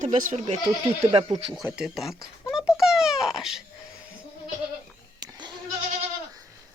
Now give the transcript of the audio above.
Тебе свербити, отут тебе почухати так. Вона покаже.